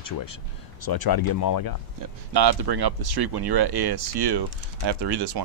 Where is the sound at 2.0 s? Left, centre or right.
Right.